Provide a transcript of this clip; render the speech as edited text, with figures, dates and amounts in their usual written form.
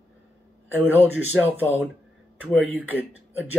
And would hold your cell phone to where you could adjust.